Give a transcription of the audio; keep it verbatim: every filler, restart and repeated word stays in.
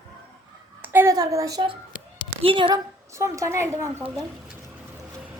Evet arkadaşlar. Giyiniyorum. Son bir tane eldiven kaldı.